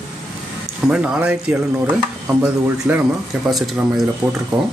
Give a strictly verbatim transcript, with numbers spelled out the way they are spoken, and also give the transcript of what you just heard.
நம்ம நாலாயிரத்தி எழுநூறு ஐம்பது வோல்ட்டில் நம்ம கெப்பாசிட்டர் நம்ம இதில் போட்டிருக்கோம்.